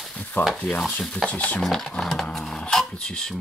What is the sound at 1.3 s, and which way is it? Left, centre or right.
Speech, left.